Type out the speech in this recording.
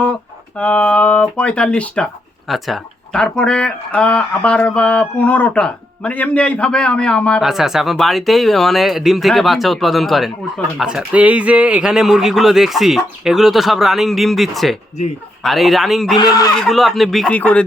45টা। আচ্ছা। তারপরে আবার 15টা, মানে এমনি এইভাবে আমি আমার। আচ্ছা আচ্ছা, আপনার বাড়িতেই মানে ডিম থেকে বাচ্চা উৎপাদন করেন। উৎপাদন। আচ্ছা, তো এই যে এখানে মুরগিগুলো দেখছি, এগুলো তো সব রানিং ডিম দিচ্ছে। জি। আর এই রানিং ডিমের মুরগিগুলো আপনি বিক্রি করে